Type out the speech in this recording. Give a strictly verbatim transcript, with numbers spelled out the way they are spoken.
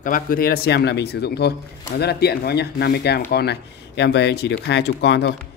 Các bác cứ thế là xem là mình sử dụng thôi. Nó rất là tiện thôi nhá. năm mươi k một con này. Em về chỉ được hai chục con thôi.